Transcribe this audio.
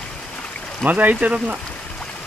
मजा आइच रत्न।